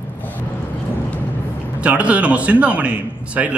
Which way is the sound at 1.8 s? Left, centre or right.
Centre.